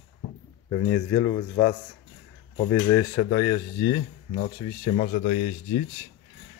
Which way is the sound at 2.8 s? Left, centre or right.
Centre.